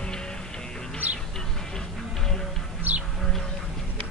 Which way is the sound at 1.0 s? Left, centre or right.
Right.